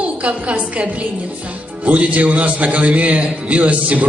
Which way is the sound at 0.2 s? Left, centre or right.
Right.